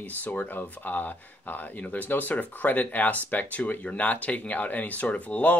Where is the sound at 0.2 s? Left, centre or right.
Left.